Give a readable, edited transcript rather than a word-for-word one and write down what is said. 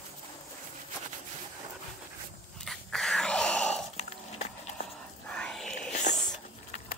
Good girl. Nice.